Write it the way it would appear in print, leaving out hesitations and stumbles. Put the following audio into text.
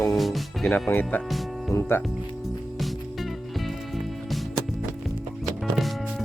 Ginapangita unta.